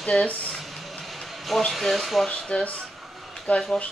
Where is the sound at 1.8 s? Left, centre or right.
Centre.